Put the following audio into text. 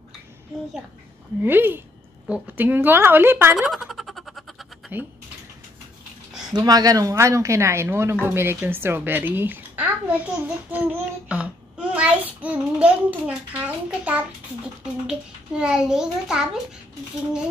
Yeah. Uy! Oh, tingin ko nga uli, paano? Ay. Gumaganon ka nung kinain mo, nung bumili ka ng strawberry. Ah, matitigil Oh. Ice cream din, kinakain ko, tapos titigil, naligo, tapos.